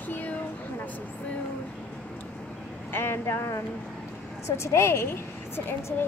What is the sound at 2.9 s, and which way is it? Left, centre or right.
Speech, left.